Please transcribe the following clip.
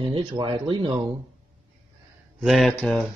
And it's widely known that